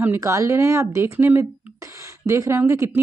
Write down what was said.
हम निकाल ले रहे हैं। आप देखने में देख रहे होंगे कितनी।